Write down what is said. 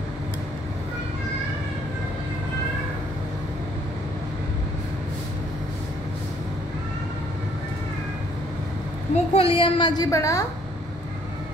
मुंह खोलिए अम्मा जी बड़ा।